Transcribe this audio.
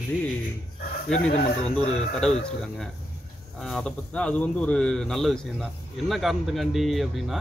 உயர்நீதிமன்றம் வந்து ஒரு தடை விதிச்சிருக்காங்க. அதை பற்றி தான் அது வந்து ஒரு நல்ல விஷயந்தான். என்ன காரணத்துக்காண்டி அப்படின்னா,